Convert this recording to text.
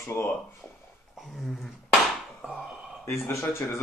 Если дышать через.